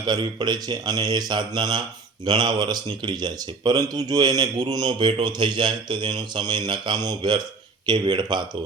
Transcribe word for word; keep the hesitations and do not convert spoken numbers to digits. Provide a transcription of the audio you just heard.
કરવી પડે છે અને એ સાધનાના ઘણા વર્ષ નીકળી જાય છે. પરંતુ જો એને ગુરુનો ભેટો થઈ જાય તો તેનો સમય નકામો, વ્યર્થ કે વેડફાતો.